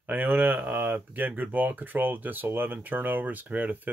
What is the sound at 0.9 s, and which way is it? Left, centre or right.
Speech, right.